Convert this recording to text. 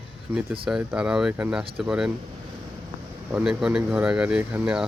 নিতে চায় তারাও এখানে আসতে পারেন। অনেক অনেক ধরা গাড়ি এখানে।